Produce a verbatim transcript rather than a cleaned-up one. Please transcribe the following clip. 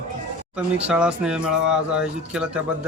प्राथमिक शाळा स्नेह मेळावा आज आयोजित केला त्याबद्दल.